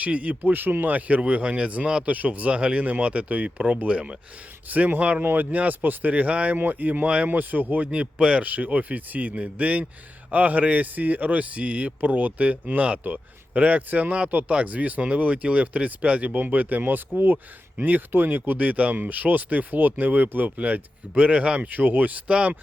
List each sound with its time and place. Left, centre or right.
0.0 s speech: right
4.7 s speech: right
5.2 s speech: right
6.6 s speech: right
7.9 s speech: right
8.4 s speech: right